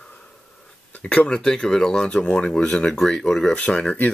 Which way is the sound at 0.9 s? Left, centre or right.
Left.